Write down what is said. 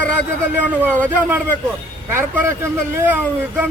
ರಾಜ್ಯದಲ್ಲಿ ಅವನು ವಜಾ ಮಾಡಬೇಕು. ಕಾರ್ಪೊರೇಷನ್ದಲ್ಲಿ ಅವನು ಇದ್ದಂತ.